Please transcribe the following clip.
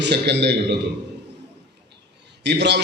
സെക്കൻഡേ കിട്ടത്തുള്ളൂ. ഈ പ്രാവശ്യം.